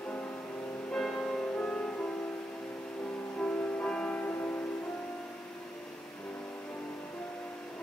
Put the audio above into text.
(no speech)